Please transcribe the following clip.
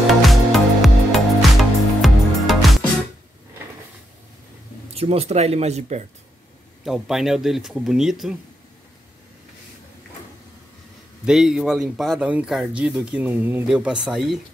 Deixa eu mostrar ele mais de perto. Ó, o painel dele ficou bonito. Dei uma limpada, um encardido aqui não deu pra sair.